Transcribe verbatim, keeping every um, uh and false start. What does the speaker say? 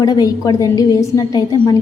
కూడా వేయకూడదండి. వేసినట్టయితే మనకి.